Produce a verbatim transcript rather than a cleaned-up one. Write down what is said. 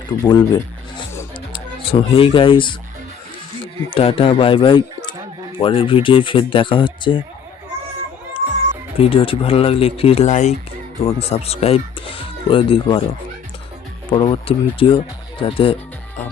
একটু বলবে। So hey guys, tata, bye bye. পরের ভিডিও ফের দেখা হচ্ছে। ভিডিওটি ভালো লাগলে একটি লাইক এবং সাবস্ক্রাইব করে দিতে পারো, পরবর্তী ভিডিও যাতে।